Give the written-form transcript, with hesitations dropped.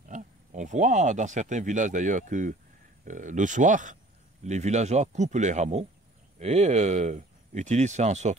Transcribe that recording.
On voit dans certains villages d'ailleurs que le soir, les villageois coupent les rameaux et utilisent ça en sorte.